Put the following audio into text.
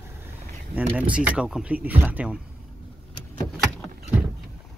And them seats go completely flat down.